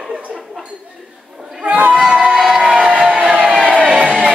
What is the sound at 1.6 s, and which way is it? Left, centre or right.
Speech, right.